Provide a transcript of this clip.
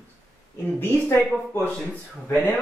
In these type of questions, whenever